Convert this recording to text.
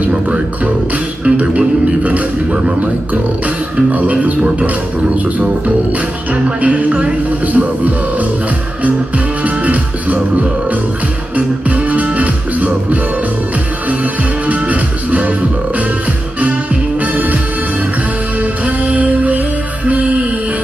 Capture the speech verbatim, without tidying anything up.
My bright clothes. They wouldn't even let me wear my Michaels. I love this sport, but all the rules are so old. Chuck, what's the score? It's love, love. It's love, love. It's love, love. It's love, love. Come play with me.